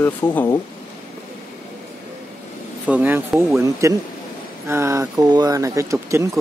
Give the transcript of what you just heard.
Phú Hữu, phường An Phú, quận 9. Khu này cái trục chính của.